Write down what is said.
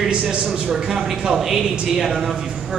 Systems for a company called ADT. I don't know if you've heard.